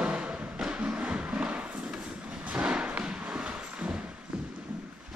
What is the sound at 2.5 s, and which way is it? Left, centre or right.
Thump, right.